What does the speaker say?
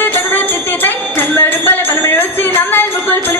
നന്മരും പല പലമഴി നന്നായി മുക്കുൽ.